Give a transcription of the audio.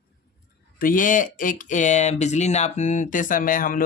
तो ये एक बिजली नापते समय हम लोग।